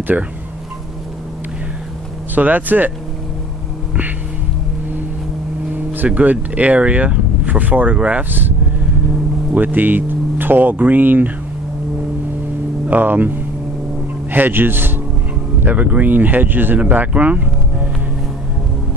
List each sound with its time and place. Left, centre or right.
0.1 s speech: right
2.3 s speech: right
6.0 s speech: right
8.3 s speech: right
12.8 s speech: right
15.6 s speech: right